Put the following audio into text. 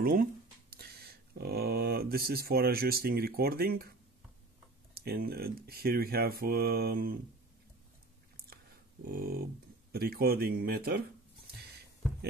Volume. This is for adjusting recording, and here we have recording meter.